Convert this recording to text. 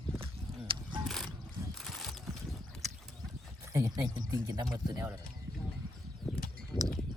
อืม ติงกินน้ำหมดตัวแนวเลย